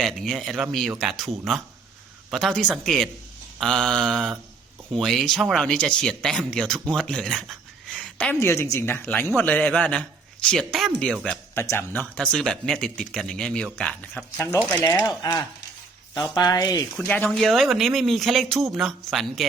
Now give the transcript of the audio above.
อย่างเงี้ยแอดว่ามีโอกาสถูกเนาะ เพราะเท่าที่สังเกต หวยช่องเรานี่จะเฉียดแต้มเดียวทุกงวดเลยนะ แต้มเดียวจริงๆนะหลายงวดเลยไอ้บ้านะเฉียดแต้มเดียวแบบประจำเนาะถ้าซื้อแบบเนี้ยติดๆกันอย่างเงี้ยมีโอกาสนะครับช่างโดะไปแล้วอ่ะ ต่อไปคุณยายทองเย้ยวันนี้ไม่มีแค่เลขทูบเนาะฝันแก